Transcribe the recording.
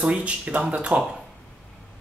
Switch is on the top.